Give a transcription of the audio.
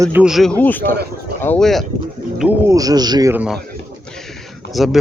Не дуже густо, але дуже жирно.